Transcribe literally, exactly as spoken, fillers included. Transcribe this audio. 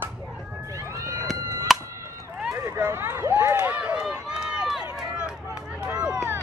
There you go. There you go.